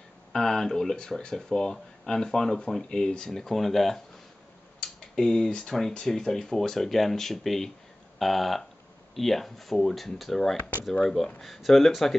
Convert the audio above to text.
And or looks correct so far. And the final point is in the corner there is 22, 34. So again, should be yeah, forward and to the right of the robot. So it looks like